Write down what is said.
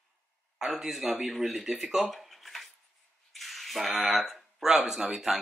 I don't think it's gonna be really difficult, but probably it's gonna be time.